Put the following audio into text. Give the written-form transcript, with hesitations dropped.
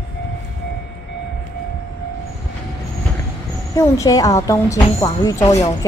用 JR 东京广域周游。